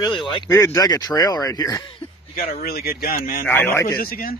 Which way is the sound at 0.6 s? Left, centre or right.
Left.